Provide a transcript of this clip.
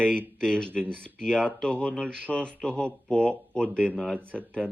Тиждень з 5.06 по 11.